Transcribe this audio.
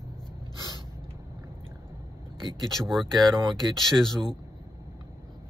Get your workout on, get chiseled.